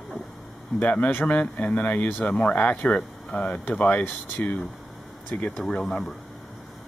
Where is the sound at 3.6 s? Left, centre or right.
Left.